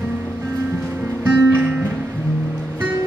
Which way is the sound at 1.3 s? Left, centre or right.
Right.